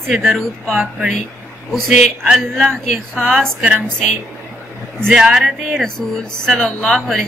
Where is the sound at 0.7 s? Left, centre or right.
Right.